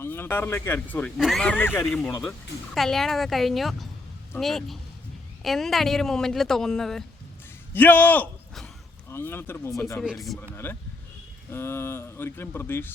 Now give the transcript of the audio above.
മൂന്നാറിലേക്കായിരിക്കും, sorry, മൂന്നാറിലേക്കായിരിക്കും പോണത്. കല്യാണമൊക്കെ കഴിഞ്ഞു. ഇനി എന്താണ് ഈ ഒരു മൊമെന്റിൽ തോന്നുന്നത്? യോ, അങ്ങനത്തെ ഒരു മൂമെന്റ് ആണ് ശരിക്കും പറഞ്ഞാൽ. ഒരിക്കലും പ്രതീക്ഷ.